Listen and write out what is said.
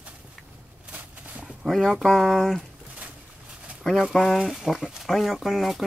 あにゃかん。あにゃかん。あにゃかん。